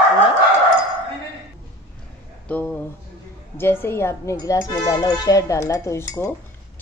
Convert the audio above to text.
पूरा। तो जैसे ही आपने गिलास में डाला और शहद डाला तो इसको।